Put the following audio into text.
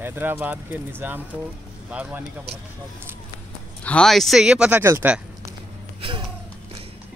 हैदराबाद के निज़ाम को बागवानी का बहुत शौक। हाँ, इससे ये पता चलता है।